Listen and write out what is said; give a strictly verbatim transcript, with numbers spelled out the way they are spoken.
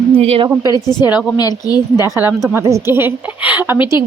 যেরকম পেরেছি সেরকমই আর কি দেখালাম তোমাদেরকে। আমি ঠিক।